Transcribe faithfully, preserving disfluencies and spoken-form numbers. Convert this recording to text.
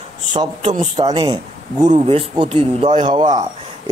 সপ্তম স্থানে গুরু বৃহস্পতির উদয় হওয়া।